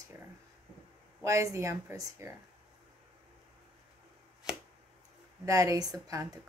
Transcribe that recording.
Here? Why is the Empress here? That Ace of Pentacles.